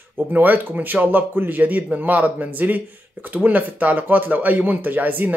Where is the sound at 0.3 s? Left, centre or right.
Right.